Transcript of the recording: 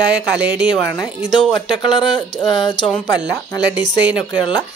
കലേഡിയമാണ്. ഇത് ഒറ്റ കളറ് ചുവപ്പല്ല, നല്ല ഡിസൈനൊക്കെയുള്ള.